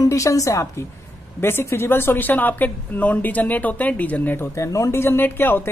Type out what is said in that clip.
Conditions हैं आपकी। Basic feasible solution आपके नॉन डिजनरेट होते हैं, डिजनरेट होते हैं। नॉन डिजनरेट क्या होते हैं?